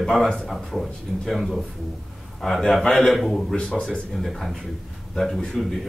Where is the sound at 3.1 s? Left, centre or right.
Centre.